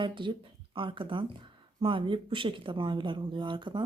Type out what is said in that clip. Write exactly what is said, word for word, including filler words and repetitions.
Gerdirip arkadan mavi, bu şekilde maviler oluyor arkadan.